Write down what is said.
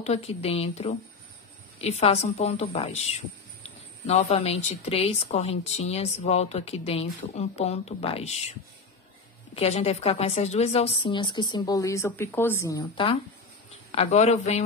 Volto aqui dentro e faço um ponto baixo. Novamente, 3 correntinhas, volto aqui dentro, um ponto baixo. Aqui a gente vai ficar com essas duas alcinhas que simbolizam o picozinho, tá? Agora, eu venho